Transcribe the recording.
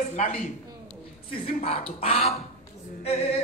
Ezilalini sizimbacu apha.